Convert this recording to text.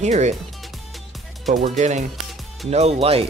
Hear it, but we're getting no light.